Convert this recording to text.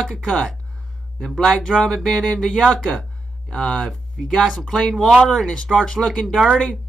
Cut. Them black drum have been in the yucca. If you got some clean water and it starts looking dirty,